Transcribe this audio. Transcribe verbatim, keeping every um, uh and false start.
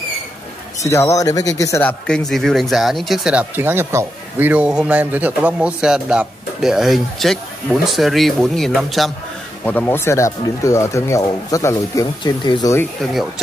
Xin chào các bác đến với kênh Kiên Xe Đạp, kênh review đánh giá những chiếc xe đạp chính hãng nhập khẩu. Video hôm nay em giới thiệu các bác mẫu xe đạp địa hình Trek bốn series bốn nghìn năm trăm, một mẫu xe đạp đến từ thương hiệu rất là nổi tiếng trên thế giới, thương hiệu.